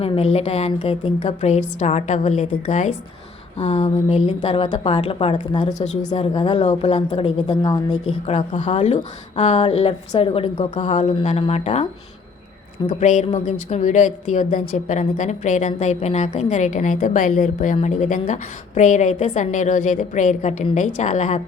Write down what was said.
మేము వెళ్ళే టయానికి అయితే ఇంకా ప్రేయర్ స్టార్ట్ అవ్వలేదు గాయస్. మేము వెళ్ళిన తర్వాత పాటలు పాడుతున్నారు. సో చూసారు కదా, లోపలంతా కూడా ఈ విధంగా ఉంది. ఇక్కడ ఒక hall, left side కూడా ఇంకొక హాల్ ఉందన్నమాట. ఇంకా ప్రేయర్ ముగించుకుని వీడియో అయితే తీయొద్దని చెప్పారు, అందుకని ప్రేయర్ అంతా అయిపోయినాక ఇంకా రిటర్న్ అయితే బయలుదేరిపోయామండి. ఈ విధంగా ప్రేయర్ అయితే సండే రోజు అయితే ప్రేయర్కి అటెండ్ అయ్యి చాలా హ్యాపీ.